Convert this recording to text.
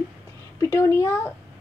Petunia.